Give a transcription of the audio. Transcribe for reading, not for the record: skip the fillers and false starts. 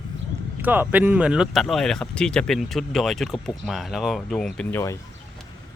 ก็เป็นเหมือนรถตัดอ้อยแหละครับ ที่จะเป็นชุดยอยชุดกระปุกมา แล้วก็โยงเป็นยอย